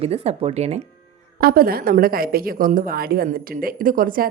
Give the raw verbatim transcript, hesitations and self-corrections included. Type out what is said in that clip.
ചെയ്ത് സപ്പോർട്ട് ചെയ്യണേ. അപ്പോൾ ഇതാ നമ്മുടെ കയ്പ്പയ്ക്കൊക്കെ ഒന്ന് വാടി വന്നിട്ടുണ്ട്. ഇത് കുറച്ച്.